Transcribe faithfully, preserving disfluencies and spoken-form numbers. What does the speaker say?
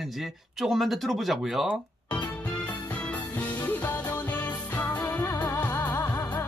조금만 더 들어보자고요. 이리 봐도 내 사랑.